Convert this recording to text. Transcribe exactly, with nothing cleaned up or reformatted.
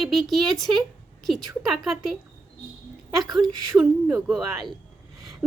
বিকিয়েছে কিছু টাকাতে। এখন শূন্য গোয়াল।